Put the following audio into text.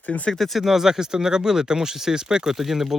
Інсектицидного захисту не робили, тому що цією спекою тоді не було.